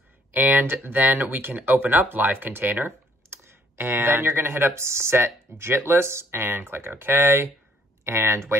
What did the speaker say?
And then we can open up Live Container. And then you're going to hit up Set Jitless and click OK. And wait